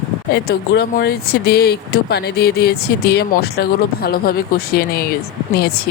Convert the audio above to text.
এই তো গুঁড়া মরিচ দিয়ে একটু পানি দিয়ে দিয়েছি, দিয়ে মশলাগুলো ভালোভাবে কষিয়ে নিয়েছি।